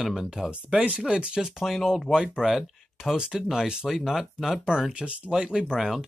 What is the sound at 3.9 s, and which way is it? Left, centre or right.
Speech, centre.